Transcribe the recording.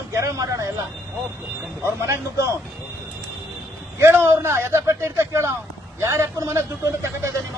ಗೆರೆ ಮಾಡೋಣ ಎಲ್ಲ. ಅವ್ರ ಮನೆಗೆ ನುಗ್ಗೋ, ಕೇಳೋ ಅವ್ರನ್ನ, ಎದೆ ಪೆಟ್ಟು ಇಡ್ತಾ ಕೇಳೋ, ಯಾರಪ್ಪನ ಮನೆ ದುಡ್ಡು ಅಂತ ತಗೋತಾ ಇದೆ ನೀನು?